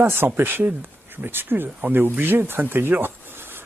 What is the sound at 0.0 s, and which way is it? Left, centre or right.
Speech, right.